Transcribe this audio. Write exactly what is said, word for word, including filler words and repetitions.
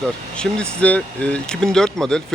Şimdi size e, iki bin dört model.